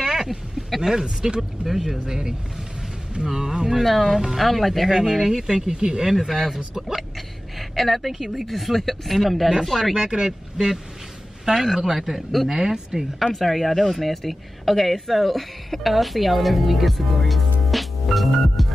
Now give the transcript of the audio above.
That's a stupid. There's your zaddy. No, I don't like that hairline. And he think he cute, and his eyes were square. What? And I think he licked his lips. And that's why the back of that thing looked like that. Ooh. Nasty. I'm sorry, y'all. That was nasty. Okay, so I'll see y'all whenever we get to Gloria's.